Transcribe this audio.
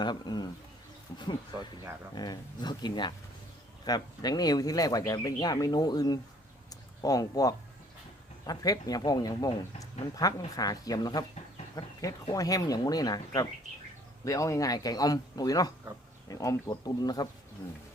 นะครับ ซอยกินยากเนาะ เออเรากินยาก ครับอย่างนี้วิธีแรกว่าจะเป็นยากเมนูอื่น ป้องพวก ผัดเผ็ดอย่างป้องอย่างป้องมันพักมันขาเขียมนะครับผัดเผ็ดคั่วแฮมอย่างพวกนี้นะครับ เลยเอาง่ายๆแกงอ่อมหนุ่ยเนาะ ครับ แกงอ่อมตัวตุนนะครับ